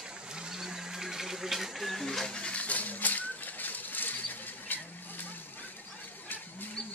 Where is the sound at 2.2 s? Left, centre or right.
Left.